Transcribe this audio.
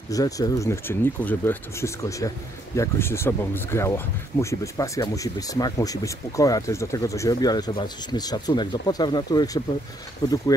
Rzeczy, różnych czynników, żeby to wszystko się jakoś ze sobą zgrało. Musi być pasja, musi być smak, musi być pokora też do tego, co się robi, ale trzeba też mieć szacunek do potraw, na których się produkuje.